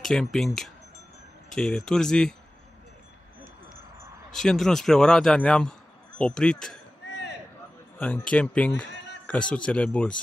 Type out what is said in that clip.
Camping Cheile Turzii și în drum spre Oradea ne-am oprit în camping Căsuțele Bulz.